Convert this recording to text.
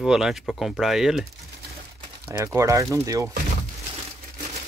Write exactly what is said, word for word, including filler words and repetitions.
Volante pra comprar ele. Aí a coragem não deu.